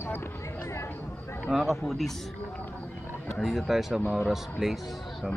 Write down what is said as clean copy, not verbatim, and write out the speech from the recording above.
Mga ka-foodies, nandito tayo sa Maura's Place sa